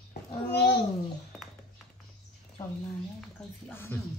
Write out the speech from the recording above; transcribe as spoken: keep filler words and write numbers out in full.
អឺចុយមកកៅស៊ីអស់ហ្នឹង។